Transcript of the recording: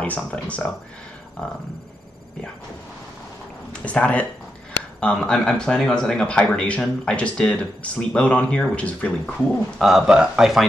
Something, so yeah. Is that it? I'm planning on setting up hibernation. I just did sleep mode on here, which is really cool, but I find